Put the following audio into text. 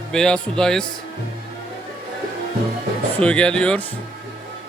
Beyazsu'dayız. Su geliyor.